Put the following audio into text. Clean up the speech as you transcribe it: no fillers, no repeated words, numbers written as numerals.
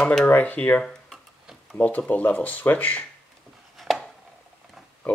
Right here, multiple level switch.